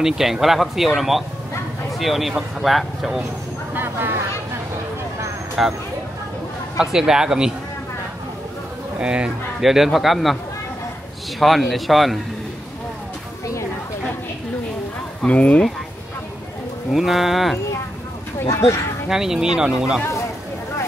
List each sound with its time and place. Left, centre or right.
0.0 s speech: centre
3.7 s a sound: right
5.6 s speech: centre
6.8 s speech: centre
9.0 s speech: centre
9.6 s speech: centre
11.3 s speech: centre
15.2 s speech: left
16.9 s speech: centre
18.5 s speech: left
19.0 s speech: centre